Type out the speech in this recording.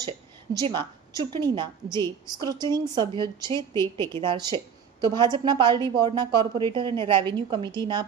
છે, જેમાં ચૂંટણીના જે સ્ક્રુટિનિંગ સભ્ય છે તે ટેકેદાર છે. તો ભાજપના પાલડી વોર્ડના કોર્પોરેટર અને રેવન્યુ કમિટીના